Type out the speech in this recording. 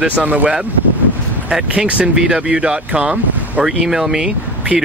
Us on the web at kingstonvw.com or email me,